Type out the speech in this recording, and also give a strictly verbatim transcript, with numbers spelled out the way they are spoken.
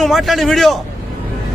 మాట్లాడిన వీడియో.